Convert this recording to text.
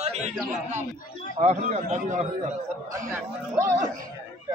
آخری ہتھ آ وی، آخری ہتھ۔